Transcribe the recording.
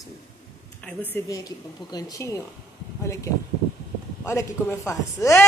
Aí você vem aqui pro cantinho, ó. Olha aqui, ó. Olha aqui como é fácil.